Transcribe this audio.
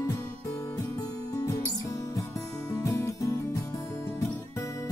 (no speech)